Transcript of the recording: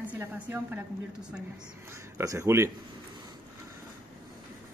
Y la pasión para cumplir tus sueños. Gracias, Juli.